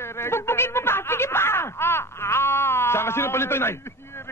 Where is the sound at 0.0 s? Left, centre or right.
Left.